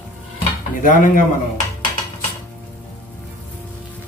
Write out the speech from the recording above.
నిదానంగా మనం.